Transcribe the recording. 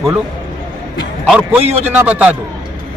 बोलो, और कोई योजना बता दो।